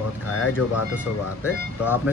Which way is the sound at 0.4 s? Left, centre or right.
Left.